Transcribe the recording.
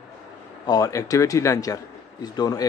और activity launcher, इस दोनों।